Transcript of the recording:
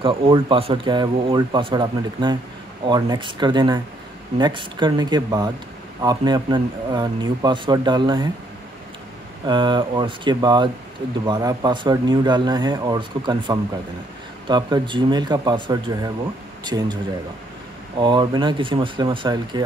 का old password क्या है, वो ओल्ड पासवर्ड आपने लिखना है और नेक्स्ट कर देना है। नेक्स्ट करने के बाद आपने अपना न्यू पासवर्ड डालना है और उसके बाद दोबारा पासवर्ड न्यू डालना है और उसको कंफर्म कर देना है। तो आपका जीमेल का पासवर्ड जो है वो चेंज हो जाएगा और बिना किसी मसले मसाइल के।